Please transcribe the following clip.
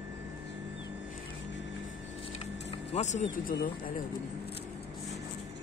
তোমার ছবি একটু তোলো, তাহলে হবে না।